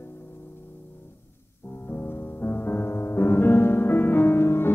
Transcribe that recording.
(no speech)